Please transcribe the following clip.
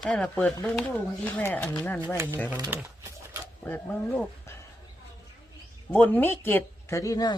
ให้เราเปิดเบิ้งดูที่แม่อันนั่นไว้นี่ ใช้บังดู เปิดเบิ้งลูก บนมีเกตเถอะดีนะ